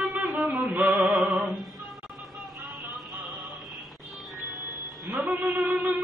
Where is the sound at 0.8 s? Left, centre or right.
Right.